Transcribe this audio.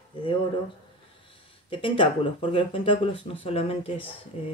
De oros, de pentáculos, porque los pentáculos no solamente es